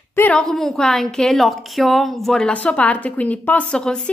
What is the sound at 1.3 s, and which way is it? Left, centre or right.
Speech, centre.